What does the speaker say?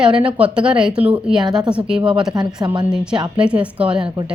ఎవరైనా కొత్తగా రైతులు ఈ అన్నదాత సుఖీభవ పథకానికి సంబంధించి అప్లై చేసుకోవాలి అనుకుంటే